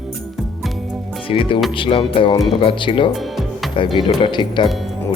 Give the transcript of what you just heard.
সিঁড়িতে উঠছিলাম, তাই অন্ধকার ছিল, তাই ভিডিওটা ঠিকঠাক।